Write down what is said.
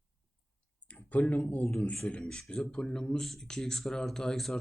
Polinom olduğunu söylemiş bize. Polinomumuz 2x kare artı ax artı.